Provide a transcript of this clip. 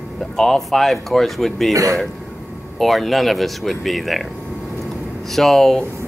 All five, of course, would be there, or none of us would be there. So.